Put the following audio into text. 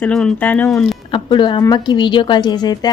అసలు ఉంటానో అప్పుడు అమ్మకి వీడియో కాల్ చేసి అయితే.